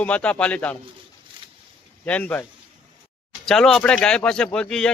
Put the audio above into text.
માતા પાલીતાણા જૈનભાઈ. ચાલો આપણે ગાય પાસે પહોંચી જાય.